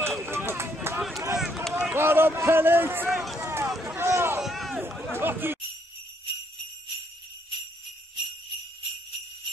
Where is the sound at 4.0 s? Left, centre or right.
Right.